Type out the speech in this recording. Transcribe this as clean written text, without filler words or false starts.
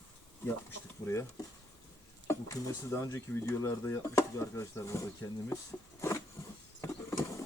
Yapmıştık buraya. Bu kümesi daha önceki videolarda yapmıştık arkadaşlar burada kendimiz.